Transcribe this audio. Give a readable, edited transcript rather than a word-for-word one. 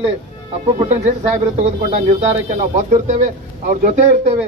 ಅಪ್ಪು ಪಟ್ಟಣ ಶೆಟ್ಟಿ ಸಾಹೇಬರು ತೆಗೆದುಕೊಂಡ ನಿರ್ಧಾರಕ್ಕೆ ನಾವು ಬದ್ಧಿರ್ತೇವೆ, ಅವ್ರ ಜೊತೆ ಇರ್ತೇವೆ.